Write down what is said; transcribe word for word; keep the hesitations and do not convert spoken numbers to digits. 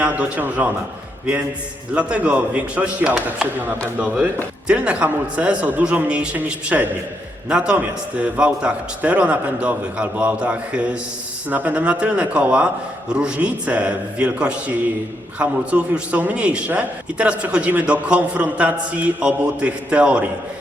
Dociążona. Więc dlatego w większości autach przednionapędowych tylne hamulce są dużo mniejsze niż przednie. Natomiast w autach czteronapędowych albo autach z napędem na tylne koła różnice w wielkości hamulców już są mniejsze. I teraz przechodzimy do konfrontacji obu tych teorii.